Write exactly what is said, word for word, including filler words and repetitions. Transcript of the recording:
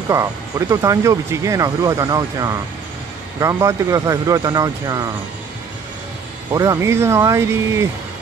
か。俺と誕生日ちげえな、古畑奈和ちゃん。頑張ってください、古畑奈和ちゃん。俺は水野愛理。